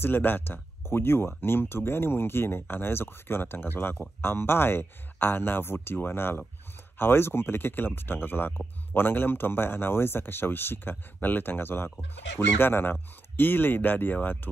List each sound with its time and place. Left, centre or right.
0.0 s speech: left